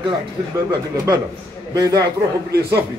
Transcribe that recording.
راح تقتل باباك؟ قال له مالا باينة تروحوا بلي صافي.